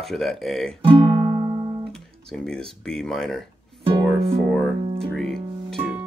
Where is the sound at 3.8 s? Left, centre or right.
Right.